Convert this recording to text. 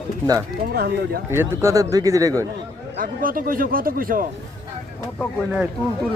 না। তোমরা হামলো। এটা তো কত 2 কেজি দেখুন। কাকু কত কইছো, কত কইছো? কত কই নাই তুল তুল।